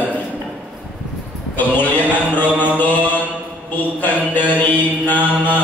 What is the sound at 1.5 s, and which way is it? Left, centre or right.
Mantra, left.